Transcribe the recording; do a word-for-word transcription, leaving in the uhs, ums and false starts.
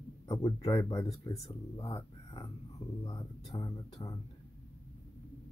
I would drive by this place a lot, man. A lot, a ton, a ton.